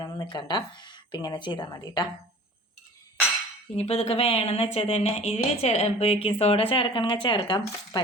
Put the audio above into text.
നിൽക്കണ്ട. അപ്പം ഇങ്ങനെ ചെയ്താൽ മതി കേട്ടോ. ഇനിയിപ്പോൾ ഇതൊക്കെ വേണമെന്ന് വെച്ചാൽ തന്നെ ഇത് ബേക്കിംഗ് സോഡ ചേർക്കണമെങ്കിൽ ചേർക്കാം.